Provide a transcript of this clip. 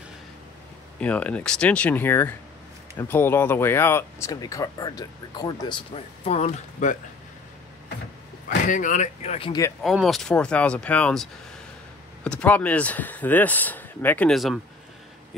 You know, an extension here and pull it all the way out. It's going to be hard to record this with my phone, but I hang on it, I can get almost 4,000 pounds. But the problem is this mechanism,